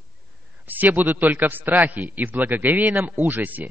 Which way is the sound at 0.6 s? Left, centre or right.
Right.